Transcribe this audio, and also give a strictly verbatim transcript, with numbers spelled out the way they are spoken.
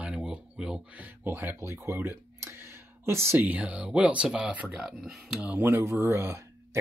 And we'll we'll we'll happily quote it. Let's see, uh, what else have I forgotten? Uh, went over uh,